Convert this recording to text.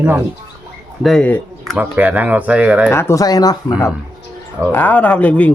น้องได้ มักแปดนั่งเอาใส่ก็ได้ หาตัวใส่เนาะนะครับ เอา เอานะครับ เลขวิ่ง